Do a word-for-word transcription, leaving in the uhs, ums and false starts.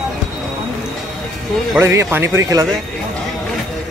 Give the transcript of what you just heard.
बड़े भैया पानी पूरी खिला दे।